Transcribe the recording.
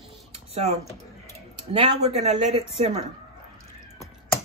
So now we're gonna let it simmer.